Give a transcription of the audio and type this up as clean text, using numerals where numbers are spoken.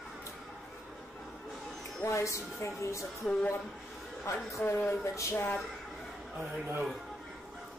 Why does he think he's a cool one? I'm clearly the Chad. I don't know.